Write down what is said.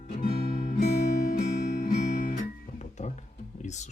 Або так, із.